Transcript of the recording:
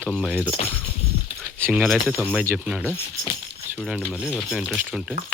95 single అయితే 90 చెప్పినాడు. చూడండి మళ్ళీ ఎవరికైనా ఇంట్రెస్ట్ ఉంటే.